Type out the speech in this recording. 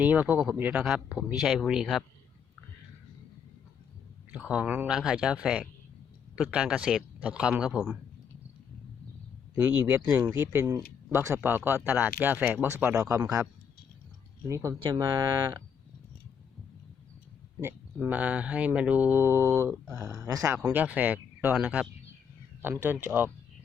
นี้มาพบกับผมอีกแล้วครับ ผมพิชัยภูมิครับ ของร้านขายหญ้าแฝก พืชการเกษตร .com ครับผม หรืออีกเว็บหนึ่งที่เป็น blogspot ก็ตลาดหญ้าแฝก blogspot.com ครับ วันนี้ผมจะมา ให้มาดู ลักษณะของหญ้าแฝกดอนนะครับ ลำต้นจะออก